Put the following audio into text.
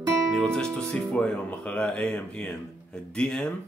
אני רוצה שתוסיפו היום אחרי ה-AM, EM, ה-DM.